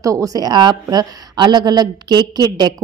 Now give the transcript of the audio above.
तो उसे आप अलग अलग केक के